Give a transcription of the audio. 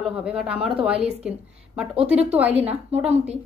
হবে, বাট আমারও তো oily skin, but অতিরিক্ত অয়েলি না, মোটামুটি।